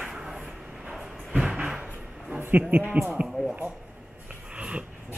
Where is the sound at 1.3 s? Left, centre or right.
Right.